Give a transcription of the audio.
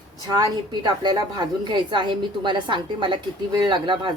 छान हे पीठ आपल्याला भाजून घ्यायचं आहे. मी तुम्हाला सांगते मला किती वेळ लागला.